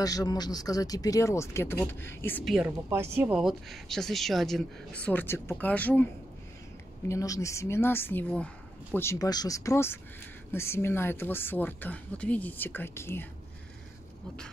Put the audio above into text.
Даже, можно сказать, и переростки. Это вот из первого посева. Вот сейчас еще один сортик покажу. Мне нужны семена с него. Очень большой спрос на семена этого сорта. Вот видите, какие. Вот.